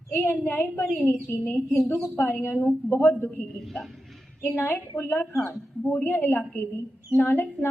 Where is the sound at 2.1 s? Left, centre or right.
Left.